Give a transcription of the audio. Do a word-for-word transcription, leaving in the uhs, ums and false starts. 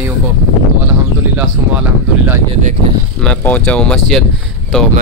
को। तो अल्हम्दुलिल्लाह सुम्मा अल्हम्दुलिल्लाह, ये देखें मैं पहुंचा हूँ मस्जिद। तो मैं।